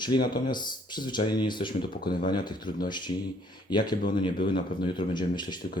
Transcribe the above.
Czyli natomiast przyzwyczajeni jesteśmy do pokonywania tych trudności, jakie by one nie były, na pewno jutro będziemy myśleć tylko